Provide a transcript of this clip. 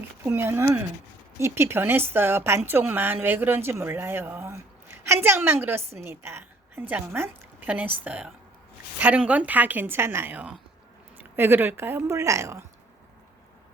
보면은 잎이 변했어요. 반쪽만. 왜 그런지 몰라요. 한 장만 그렇습니다. 한 장만 변했어요. 다른 건 다 괜찮아요. 왜 그럴까요? 몰라요.